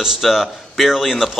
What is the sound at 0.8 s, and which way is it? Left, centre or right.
Speech, centre.